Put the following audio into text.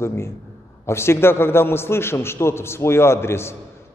А всегда, когда мы слышим что-то в свой адрес,